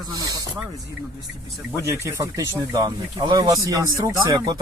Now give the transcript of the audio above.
З нами по справі згідно 250 Будь-які фактичні дані. Але у вас є інструкція,